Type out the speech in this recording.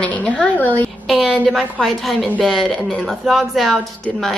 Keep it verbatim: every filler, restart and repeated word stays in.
Hi, Lily. And did my quiet time in bed and then let the dogs out, did my